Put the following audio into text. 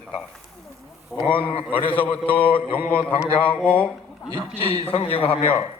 공은 어려서부터 용모당장하고 입지 성경하며.